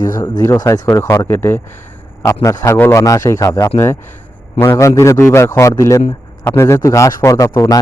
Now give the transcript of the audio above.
Zero size করে খড় কেটে আপনার ছাগল অনায়াসেই খাবে। আপনি মনে করেন দিনে দুইবার খড় দিলেন, আপনি যেহেতু ঘাস পর্যাপ্ত।